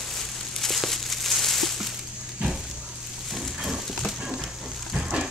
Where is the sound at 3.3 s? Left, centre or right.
Centre.